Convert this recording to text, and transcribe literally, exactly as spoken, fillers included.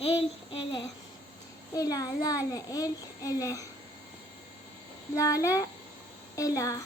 El, ele. Ela, lale, el, ele. Lale, ela.